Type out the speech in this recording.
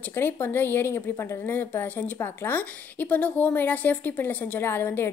வச்சுக்கிறேன். இப்போ வந்து இயரிங் எப்படி பண்ணுறதுன்னு இப்போ செஞ்சு பார்க்கலாம். இப்போ வந்து ஹோம்மேடாக சேஃப்டி பின்னில் செஞ்சோம்ல, அதை வந்து.